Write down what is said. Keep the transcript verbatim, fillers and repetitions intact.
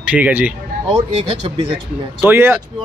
ठीक है जी। और एक है छब्बीस एच पी में। तो ये।